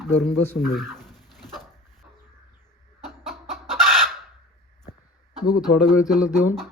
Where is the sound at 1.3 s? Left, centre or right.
Centre.